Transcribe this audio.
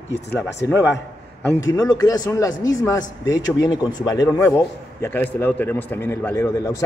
Y esta es la base nueva. Aunque no lo creas, son las mismas. De hecho, viene con su valero nuevo. Y acá de este lado tenemos también el valero de la.